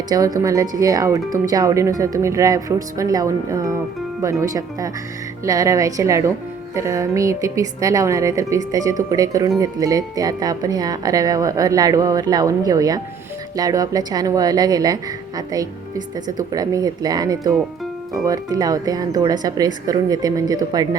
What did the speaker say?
याच्यावर तुम्हाला जे तुमच्या आवडीनुसार तुम्ही ड्रायफ्रूट्स पण लावून बनवू शकता रव्याचे लाडू. तर मी इथे पिस्ता लावणार आहे, तर पिस्त्याचे तुकडे करून घेतलेले आहेत, ते आता आपण ह्या रव्यावर लाडवावर लावून घेऊया. लाडू आपला छान वळला गेला आहे. आता एक पिस्त्याचा तुकडा मी घेतला आहे आणि तो वरती लावते आणि थोडासा प्रेस करून घेते, म्हणजे तो पडणार.